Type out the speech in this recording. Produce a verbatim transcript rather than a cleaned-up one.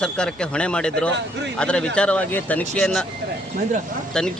ಸರ್ಕಾರಕ್ಕೆ ಹೊಣೆ ಮಾಡಿದ್ರು. ಅದರ ವಿಚಾರವಾಗಿ ತನಿಖೆಯನ್ನು ತನಿಖೆ.